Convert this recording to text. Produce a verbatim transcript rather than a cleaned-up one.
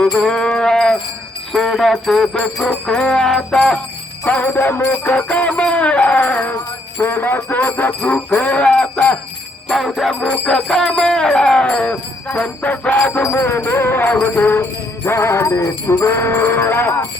गोळा. सोडा तुझ सुख आता पाहुद्या मुख कमळा. सोडा तुझ सुख आता पाहुद्या मुख कमळा. संत साधू मुने अवघे झाले वेळा.